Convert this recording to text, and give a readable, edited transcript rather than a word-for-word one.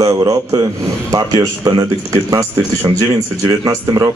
Do Europy papież Benedykt XV w 1919 roku.